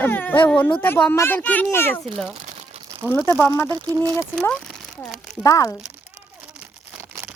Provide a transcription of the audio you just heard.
ওই হনুতে বম্মাদের কি নিয়ে গেছিল? হনুতে বম্মাদের কি নিয়ে গেছিল? ডাল।